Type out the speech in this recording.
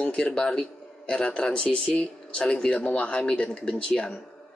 Jungkir balik era transisi, saling tidak memahami dan kebencian.